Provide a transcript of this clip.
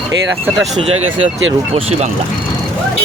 এই রাস্তাটা সোজা গেছে হচ্ছে রূপসী বাংলা।